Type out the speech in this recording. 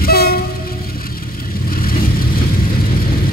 (no speech)